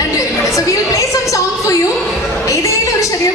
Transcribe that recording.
രണ്ടുപേരും കൂടെ. So we'll play some song for you. ഏതെങ്കിലും ഒരു ചെറിയ.